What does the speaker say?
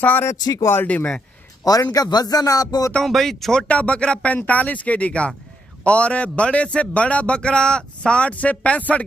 सारे अच्छी क्वालिटी में। और इनका वजन आपको बताऊं भाई, छोटा बकरा 45 केजी का और बड़े से बड़ा बकरा 60 से 65।